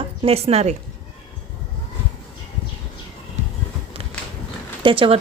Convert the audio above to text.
नेसणार आहे. त्याच्यावर.